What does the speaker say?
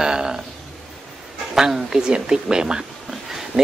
Tăng cái diện tích bề mặt.